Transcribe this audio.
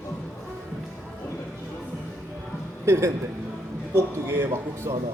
이랬는데 꼭 2개에 막국수 하나.